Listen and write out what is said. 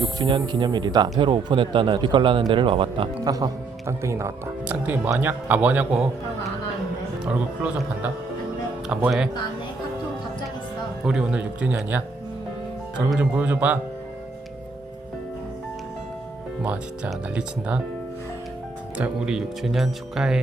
6주년 기념일이다. 새로 오픈했다는 빛깔나는 데를 와봤다. 하하, 땅땡이 나왔다. 땅땡이 뭐하냐? 아, 뭐냐고. 그런 거 안 하는데. 얼굴 클로즈업 한다? 안 돼. 아, 뭐해? 안 해. 카톡 답장했어. 우리 오늘 6주년이야. 얼굴 좀 보여줘봐. 와, 진짜 난리친다. 자, 우리 6주년 축하해.